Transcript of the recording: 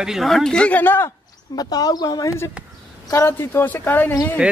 हाँ, ठीक है ना, बताओ, हम वहीं से करत ही, तोसे करे नहीं।